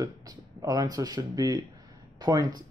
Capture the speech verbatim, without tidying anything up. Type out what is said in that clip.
That our answer should be zero point.